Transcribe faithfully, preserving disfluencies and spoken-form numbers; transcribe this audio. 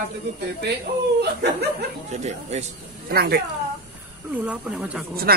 Tuku B P U. Jadi, wis. Tenang, Dik. Lu lah apa nek macaku? Senang.